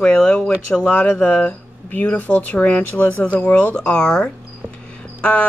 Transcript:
Which a lot of the beautiful tarantulas of the world are.